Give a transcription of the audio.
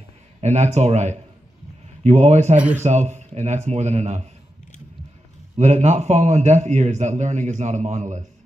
and that's all right. You will always have yourself, and that's more than enough. Let it not fall on deaf ears that learning is not a monolith.